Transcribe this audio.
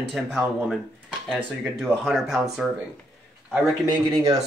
10-pound woman, and so you're gonna do a 100-pound serving. I recommend getting a